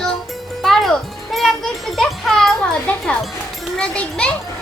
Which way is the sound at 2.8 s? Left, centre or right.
Centre.